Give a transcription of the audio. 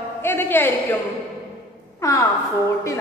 ഏതൊക്കെയായിരിക്കും? 40.